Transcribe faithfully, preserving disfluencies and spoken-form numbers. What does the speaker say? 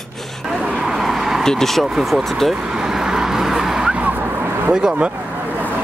Did the shopping for today. What you got, man?